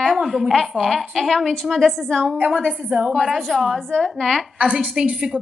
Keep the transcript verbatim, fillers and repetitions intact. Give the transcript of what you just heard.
É uma dor muito É, forte. É, é realmente uma decisão. É uma decisão corajosa, assim, né? A gente tem dificuldade.